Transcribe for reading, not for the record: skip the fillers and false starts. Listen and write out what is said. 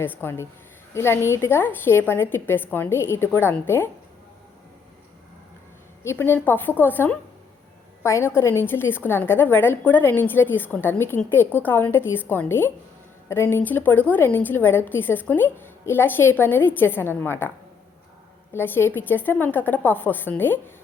వేసుకోండి. ఇలా నీట్గా షేప్ అనేది తిప్పేసుకోండి. ఇటు కూడా అంతే. ఇప్పుడు నేను పఫ్ కోసం పైన ఒక 2 ఇంచులు తీసుకున్నాను కదా, వెడల్పు కూడా 2 ఇంచులే తీసుకుంటాను. మీకు ఇంకా ఎక్కువ కావాలంటే తీసుకోండి. 2 ఇంచులు పొడుగు, 2 ఇంచులు వెడల్పు తీసేసుకుని ఇలా షేప్ అనేది ఇచ్చేసాను అనమాట. ఇలా షేప్ ఇచ్చేస్తే మనకు అక్కడ పఫ్ వస్తుంది.